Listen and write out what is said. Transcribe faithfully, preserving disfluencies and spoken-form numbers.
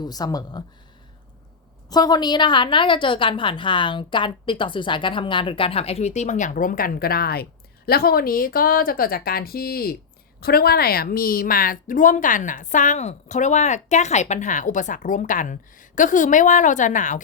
อยู่เสมอ คนคนนี้นะคะ น่าจะเจอกันผ่านทางการติดต่อสื่อสารการทำงานหรือการทำ activity บางอย่างร่วมกันก็ได้ และคนคนนี้ก็จะเกิดจากการที่เขาเรียกว่าอะไรอ่ะ มีมาร่วมกันอ่ะ สร้างเขาเรียกว่าแก้ไขปัญหาอุปสรรคร่วมกัน ก็คือไม่ว่าเราจะหนาว